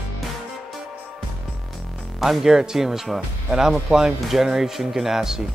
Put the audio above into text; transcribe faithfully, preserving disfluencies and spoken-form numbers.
I'm Garrett Tiemersma, and I'm applying for Generation Ganassi.